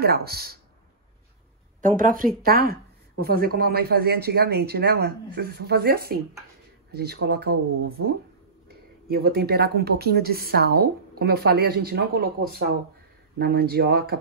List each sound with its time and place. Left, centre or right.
0.0 s speech: right
1.8 s speech: right